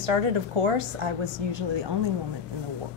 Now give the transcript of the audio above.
Started, of course, I was usually the only woman in the